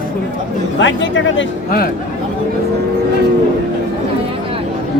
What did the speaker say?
বাইরে টাকা দে। হ্যাঁ।